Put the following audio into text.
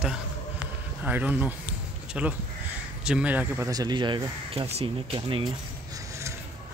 I don't know. चलो gym में जाके पता चल ही जाएगा क्या सीन है क्या नहीं है।